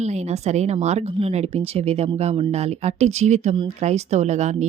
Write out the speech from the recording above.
అయినా సరైన మార్గంలో నడిపించే విధంగా ఉండాలి. అట్టి జీవితం క్రైస్తవులుగా.